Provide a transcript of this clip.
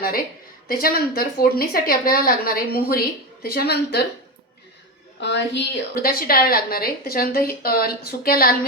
आहे. त्याच्यानंतर फोडणीसाठी आपल्याला लागणार आहे मोहरी, त्याच्यानंतर ही उडदाची डाळ लागणार आहे, त्याच्यानंतर सुक्या लाल.